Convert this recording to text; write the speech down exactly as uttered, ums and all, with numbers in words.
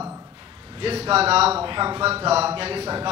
जिसका नाम मोहम्मद था, यानी सरकार।